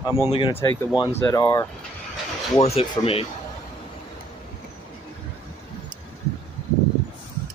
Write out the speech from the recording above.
I'm only going to take the ones that are worth it for me.